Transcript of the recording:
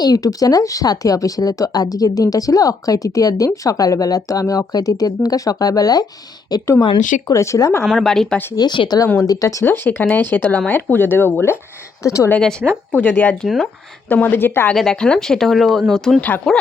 YouTube channel সাথী অফিসিয়ালে। তো আজকের দিনটা ছিল অক্ষয় তৃতীয়ার দিন সকালবেলা। তো আমি অক্ষয় তৃতীয়ার দিনকার সকালবেলায় একটু মানসিক করেছিলাম, আমার বাড়ির পাশে যে শেতলা মন্দিরটা ছিল সেখানে শেতলা মায়ের পুজো দেবো বলে। তো চলে গেছিলাম পুজো দেওয়ার জন্য। তোমাদের যেটা আগে দেখালাম সেটা হলো নতুন ঠাকুর।